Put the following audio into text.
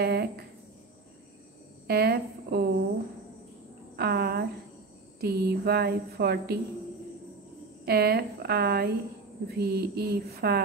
Black, FORTY 40, FIVE 5।